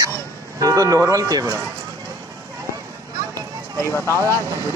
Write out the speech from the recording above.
ये तो normal camera. सही बताओ यार।